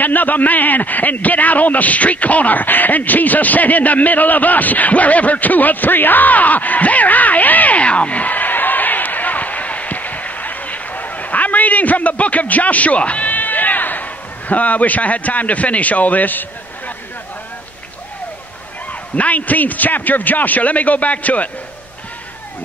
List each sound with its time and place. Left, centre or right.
0.0 s a man's voice: left
18.9 s a man's voice: left